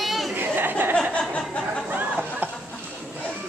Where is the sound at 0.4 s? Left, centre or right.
Right.